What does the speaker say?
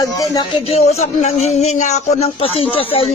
Nakikiusap, nanghingi nga ako ng pasensya sa inyo.